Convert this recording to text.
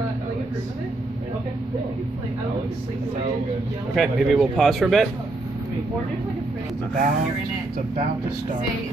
Okay, maybe we'll pause for a bit. It's about to start.